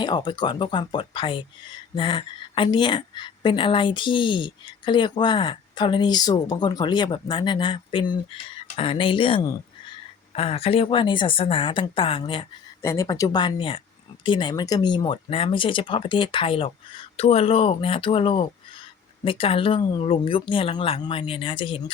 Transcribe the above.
ออกไปก่อนเพื่อความปลอดภัยนะอันเนี้ยเป็นอะไรที่เขาเรียกว่าธรณีสูบบางคนเขาเรียกแบบนั้นนะเป็น ในเรื่อง เขาเรียกว่าในศาสนาต่างๆเนี่ยแต่ในปัจจุบันเนี่ยที่ไหนมันก็มีหมดนะไม่ใช่เฉพาะประเทศไทยหรอกทั่วโลกนะทั่วโลก ในการเรื่องหลุมยุบเนี่ยหลังๆมาเนี่ยนะจะเห็น